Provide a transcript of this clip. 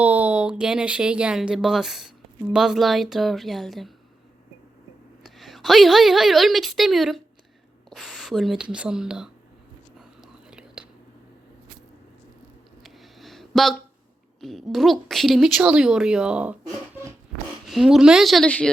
Gene şey geldi. Buzz. Buzz Lightyear geldi. Hayır hayır hayır, ölmek istemiyorum. Of, ölmedim sonunda. Ölüyordum. Bak, Brock kill'imi çalıyor ya. Vurmaya çalışıyor.